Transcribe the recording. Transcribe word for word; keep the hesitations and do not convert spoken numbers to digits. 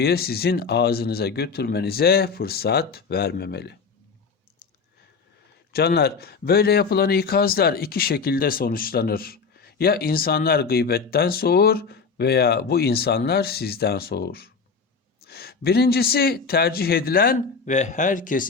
Sizin ağzınıza götürmenize fırsat vermemeli. Canlar, böyle yapılan ikazlar iki şekilde sonuçlanır. Ya insanlar gıybetten soğur veya bu insanlar sizden soğur. Birincisi tercih edilen ve herkes